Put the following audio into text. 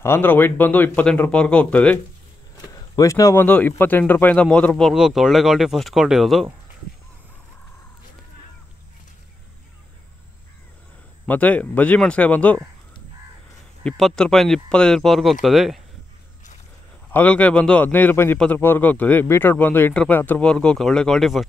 Andhra white ಬಂದು 28 ರೂಪಾಯಿವರೆಗೂ ಹೋಗ್ತದೆ. ವೈಷ್ಣವ ಬಂದು 28 ರೂಪಾಯಿಂದ 30 ರೂಪಾಯಿವರೆಗೂ ಹೋಗ್ತದೆ. ಒಳ್ಳೆ quality, first quality ಇರೋದು. ಮತ್ತು ಬಜ್ಜಿ ಮೆಣಸಿಕಾಯಿ ಬಂದು 20 ರೂಪಾಯಿಂದ 25 ರೂಪಾಯಿವರೆಗೂ ಹೋಗ್ತದೆ. ಹಾಗಲಕಾಯಿ ಬಂದು 15 ರೂಪಾಯಿಂದ 20 ರೂಪಾಯಿವರೆಗೂ ಹೋಗ್ತದೆ. ಬೀಟ್ರೋಟ್ ಬಂದು 8 ರೂಪಾಯಿ 10 ರೂಪಾಯಿವರೆಗೂ ಹೋಗ್ತದೆ. ಒಳ್ಳೆ ಕ್ವಾಲಿಟಿ, ಫಸ್ಟ್.